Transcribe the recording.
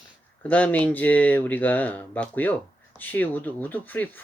그 다음에 이제 우리가 맞고요. She would prefer.